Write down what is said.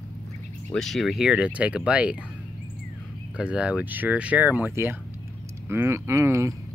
Wish you were here to take a bite, because I would sure share them with you.